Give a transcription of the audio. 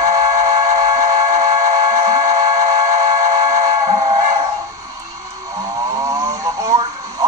All aboard!